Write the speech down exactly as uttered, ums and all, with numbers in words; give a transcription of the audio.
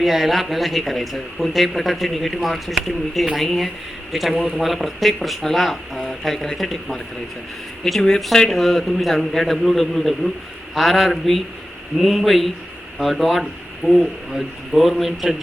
आयला आपल्याला हे करायचं. कोणत्याही प्रकारचे negative mark system इथे नाही आहे, त्याच्यामुळे तुम्हाला प्रत्येक प्रश्नाला अ, काय करायचं, टिक मार्क करायचं. याची वेबसाईट तुम्ही जाणून घ्या, W W W R R B Mumbai dot go गव्हर्नमेंटचं.